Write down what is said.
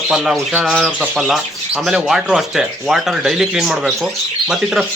ತಪ್ಪಲ್ಲ, ಹುಷಾರಾದ್ರೂ ತಪ್ಪಲ್ಲ. ಆಮೇಲೆ ವಾಟ್ರು ಅಷ್ಟೇ, water daily clean ಮಾಡಬೇಕು. ಮತ್ತು ಈ ಥರ.